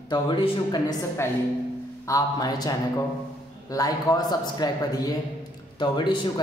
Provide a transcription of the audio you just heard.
तो वीडियो शुरू करने से पहले आप हमारे चैनल को लाइक और सब्सक्राइब कर दीजिए। तो वीडियो शुरू।